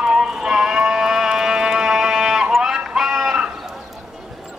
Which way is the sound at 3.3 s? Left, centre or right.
Centre.